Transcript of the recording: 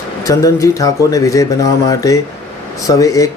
ચંદનજી ઠાકોરને વિજય બનાવવા માટે સૌએ એક.